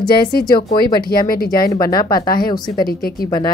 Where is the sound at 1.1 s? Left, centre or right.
Left.